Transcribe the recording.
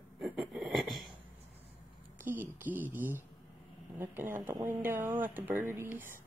Kitty, kitty. Looking out the window at the birdies.